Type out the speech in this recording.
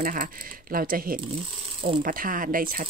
นะคะ เราจะเห็น องค์พระธาตุได้ชัด